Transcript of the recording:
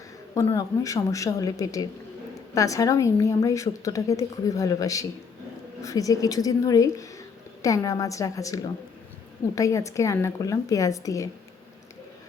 কোনো রকমের সমস্যা হলে পেটের। তাছাড়াও এমনি আমরা এই শুক্তোটা খেতে খুবই ভালোবাসি। ফ্রিজে কিছুদিন ধরেই ট্যাংরা মাছ রাখা ছিল, ওটাই আজকে রান্না করলাম পেঁয়াজ দিয়ে।